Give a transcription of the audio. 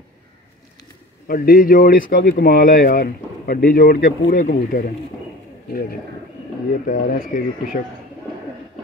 हड्डी जोड़ इसका भी कमाल है यार, हड्डी जोड़ के पूरे कबूतर हैं। ये देखो, ये पैर हैं इसके भी खुशक।